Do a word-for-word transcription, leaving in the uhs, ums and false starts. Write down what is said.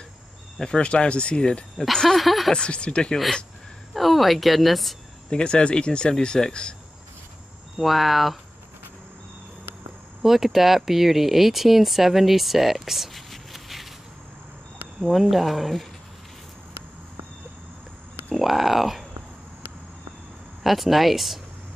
My first dime is seated. That's, that's just ridiculous. Oh my goodness. I think it says eighteen seventy-six. Wow. Look at that beauty. eighteen seventy-six. One dime. Wow. That's nice.